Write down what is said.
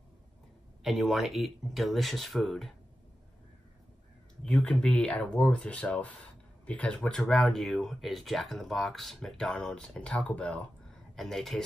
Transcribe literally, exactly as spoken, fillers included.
and you want to eat delicious food, you can be at a war with yourself because what's around you is Jack in the Box, McDonald's, and Taco Bell, and they taste